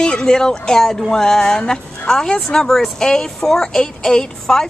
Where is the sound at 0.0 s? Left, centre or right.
Centre.